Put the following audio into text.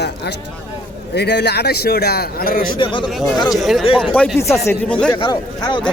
এটা হলো 2800, ওটা 1800। কয় পিস আছে এটির মধ্যে?